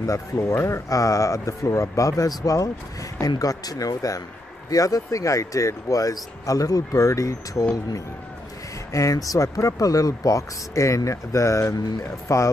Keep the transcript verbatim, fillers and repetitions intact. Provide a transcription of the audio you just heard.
That floor, uh, the floor above as well, and got to know them. The other thing I did was a little birdie told me. And so I put up a little box in the um, file.